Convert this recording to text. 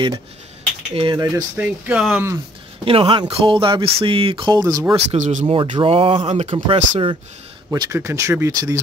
And I just think, you know, hot and cold, obviously cold is worse because there's more draw on the compressor, which could contribute to these